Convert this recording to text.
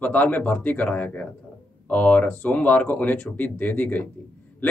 अस्पताल में भर्ती कराया गया था और सोमवार को उन्हें छुट्टी दे दी गई थी।